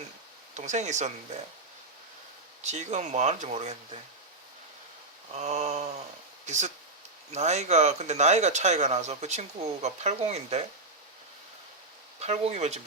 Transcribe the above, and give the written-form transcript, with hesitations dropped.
동생이 있었는데 지금 뭐 하는지 모르겠는데, 나이가, 근데 나이가 차이가 나서 그 친구가 80인데 80이면 지금.